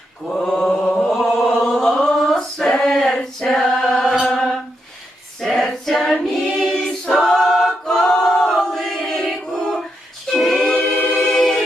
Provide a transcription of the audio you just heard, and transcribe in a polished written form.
Коло серця, серця мій соколику, чи